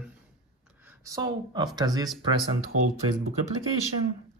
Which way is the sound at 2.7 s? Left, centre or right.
Right.